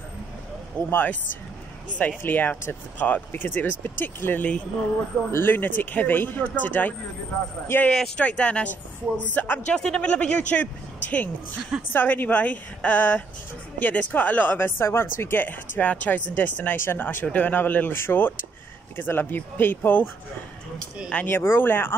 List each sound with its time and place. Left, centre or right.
0.8 s speech: left
21.3 s speech: left